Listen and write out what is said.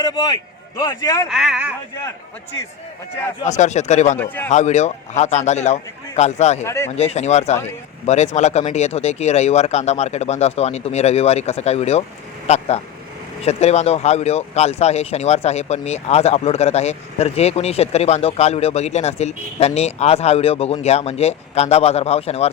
Boy, 2000, 2000, 25, 50. नमस्कार शेतकरी बांधव, हा व्हिडिओ हा कांदा लिलाव कालचा आहे, म्हणजे शनिवारचा आहे. बरेच मला कमेंट येत होते की रविवार कांदा मार्केट बंद असतो आणि तुम्ही रविवारी कसं काय व्हिडिओ टाकता. शेतकरी बांधव, हा व्हिडिओ कालचा आहे, शनिवारचा आहे, पण मी आज अपलोड करत आहे. तर जे कोणी शेतकरी बांधव काल व्हिडिओ बघितले नसतील त्यांनी आज हा व्हिडिओ बघून घ्या, म्हणजे कांदा बाजारभाव शनिवार.